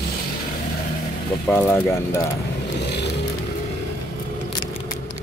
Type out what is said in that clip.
Kepala ganda.